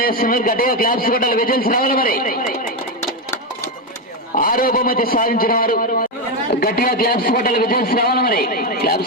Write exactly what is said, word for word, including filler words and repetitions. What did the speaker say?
చేస్తున్నారు. గట్టిగా క్లాప్స్ కొట్టాలి, విజిల్స్ రావాలి మరి. ఆరో బహుమతి సాధించిన వారు గట్టిగా క్లాప్స్ కొట్టాలి, విజిల్స్ రావాలి మరి. క్లాప్స్.